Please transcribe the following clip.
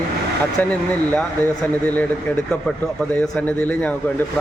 അച്ഛൻ ഇന്നില്ല, ദൈവസന്നിധിയിൽ എടുക്കപ്പെട്ടു. അപ്പോൾ ദൈവസന്നിധിയിൽ ഞങ്ങൾക്ക് വേണ്ടി.